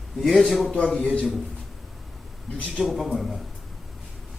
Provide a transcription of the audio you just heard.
얘 제곱 더하기 얘 제곱. 60제곱하면 얼마야?